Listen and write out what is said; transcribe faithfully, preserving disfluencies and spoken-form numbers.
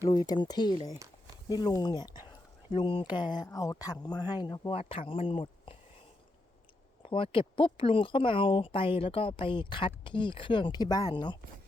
ลุยเต็มที่เลย นี่ลุงเนี่ย ลุงแกเอาถังมาให้นะเพราะว่าถังมันหมด เพราะว่าเก็บปุ๊บลุงก็มาเอาไปแล้วก็ไปคัดที่เครื่องที่บ้านเนาะ